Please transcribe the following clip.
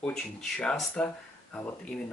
Очень часто вот именно.